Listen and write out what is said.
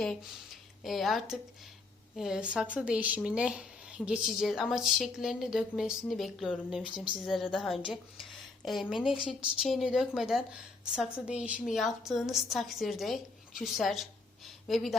Artık saksı değişimine geçeceğiz ama çiçeklerini dökmesini bekliyorum demiştim sizlere daha önce. Menekşe çiçeğini dökmeden saksı değişimi yaptığınız takdirde küser ve bir daha.